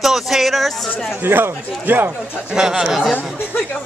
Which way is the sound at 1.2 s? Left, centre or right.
Right.